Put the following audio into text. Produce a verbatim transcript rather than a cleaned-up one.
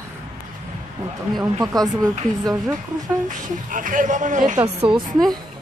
Вот он, я вам показываю пейзажи окружающие. Это сосны.